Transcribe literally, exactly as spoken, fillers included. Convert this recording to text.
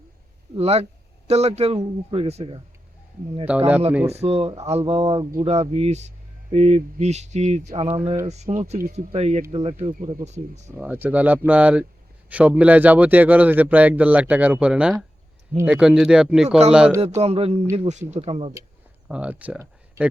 লাখ দেড় লাখ টাকার উপরে গেছে গা। মানে কামলা তাহলে আপনি- করছো, আলবাওয়া গুড়া বিষ, এই বীজ টিজ আনানোর সমস্ত কিছু প্রায় এক দেড় লাখ টাকার উপরে খরচ হয়ে গেছে। আচ্ছা, তাহলে আপনার সব মিলায় যাবতীয় খরচ হয়েছে প্রায় এক দেড় লাখ টাকার উপরে না? হুম। এখন যদি আপনি তো কামলা করলার দেয় তো আমরা নির্ভরশীল তো কামলা দেয়। আচ্ছা।